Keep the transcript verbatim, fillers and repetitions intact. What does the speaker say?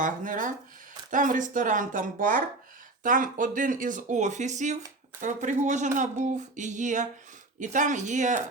Вагнера. Там ресторан, там бар, там один із офісів е, Пригожина був і є. І там є.